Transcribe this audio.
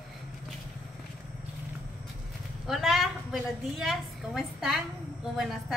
Hola, buenos días, ¿cómo están? O buenas tardes.